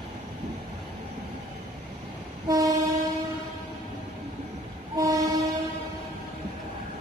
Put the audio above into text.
(no speech)